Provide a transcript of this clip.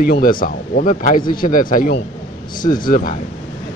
用的少，我们牌子现在才用4支牌。